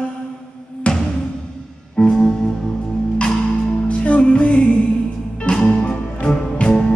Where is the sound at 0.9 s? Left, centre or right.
Left.